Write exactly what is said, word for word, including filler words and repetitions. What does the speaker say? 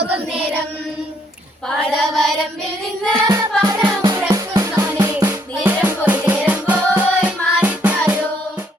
നേരം പാടവരമ്പിൽ നിന്ന് പാടമുഴക്കുന്നോനെ, നേരം പോയി നേരം പോയി മാറിത്തായോ.